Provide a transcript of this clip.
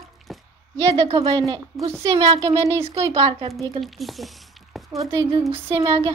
ये देखो भाई ने गुस्से में आके मैंने इसको ही पार कर दिया गलती से, वो तो गुस्से में आ गया।